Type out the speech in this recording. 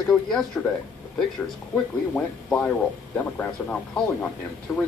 Yesterday, the pictures quickly went viral. Democrats are now calling on him to resign.